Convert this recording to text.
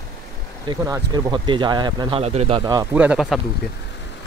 देखो ना आज फिर बहुत तेज आया है अपना नाला, तो दादा पूरा दफा सब डूब गया।